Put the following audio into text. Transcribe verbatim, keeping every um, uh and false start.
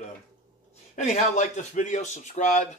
Um, anyhow, like this video, subscribe.